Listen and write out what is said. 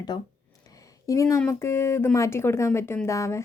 കേട്ടോ. ഇനി നമുക്ക് ഇത് മാറ്റി കൊടുക്കാൻ പറ്റും.